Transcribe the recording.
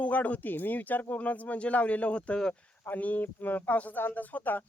उघाड होती. मी विचार करूनच म्हणजे लावलेलं होतं आणि पावसाचा अंदाज होता.